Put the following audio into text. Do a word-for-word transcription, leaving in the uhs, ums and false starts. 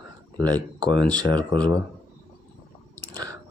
Like, comment, share করবা।